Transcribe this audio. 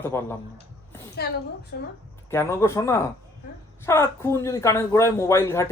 পারলাম না। কেন গো শোনা? কেন গো সোনা? সারাক্ষণ যদি কানের গোড়ায় মোবাইল ঘাটে।